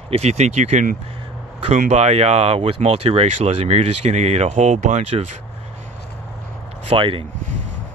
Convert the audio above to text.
If you think you can kumbaya with multiracialism, you're just going to get a whole bunch of fighting.